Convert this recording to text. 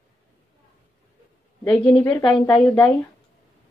Day Jennifer, kain tayo, Day.